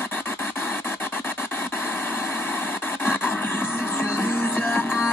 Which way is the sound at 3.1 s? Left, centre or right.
Left.